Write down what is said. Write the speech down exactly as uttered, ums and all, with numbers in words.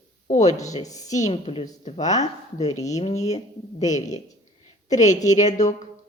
Отже, сім плюс два дорівнює дев'ять. Третій рядок.